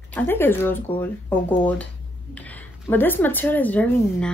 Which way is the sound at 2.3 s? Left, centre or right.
Centre.